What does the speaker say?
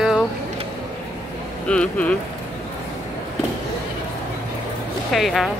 Okay, y'all.